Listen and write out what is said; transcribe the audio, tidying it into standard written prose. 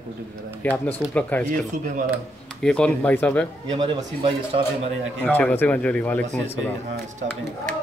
ये आपने सूप रखा है। ये सूप है हमारा। ये कौन भाई साहब है? ये हमारे वसीम भाई स्टाफ है हमारे यहाँ के। अच्छा, वसीम अंजरी, वालेकुम अस्सलाम। हाँ, स्टाफ है।